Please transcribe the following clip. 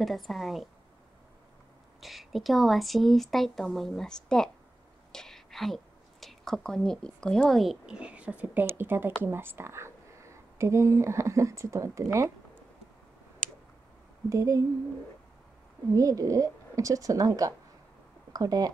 ください。で、今日は試飲したいと思いまして、はい、ここにご用意させていただきました。ででん。ちょっと待ってね。ででん。見える？ちょっとなんか、これ。